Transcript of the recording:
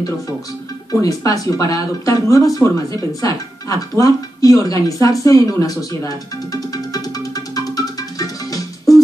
Fox, un espacio para adoptar nuevas formas de pensar, actuar y organizarse en una sociedad. Un